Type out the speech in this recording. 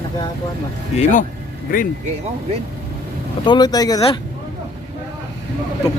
Nakakuan ba? Sige mo. Green. Okay mo, green. Patuloy tayo guys ha.